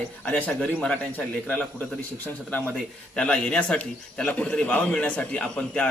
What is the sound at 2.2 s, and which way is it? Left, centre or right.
Speech, left.